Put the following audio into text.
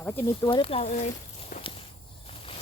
ว่าจะมีตัวหรือเปล่าเอ่ย